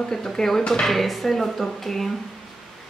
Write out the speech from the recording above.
Que toqué hoy porque este lo toqué.